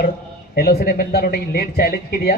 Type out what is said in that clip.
एलोसिने मेंदा नोडे late challenge किदिया।